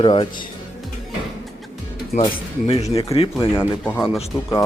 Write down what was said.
У нас нижнє кріплення, непогана штука.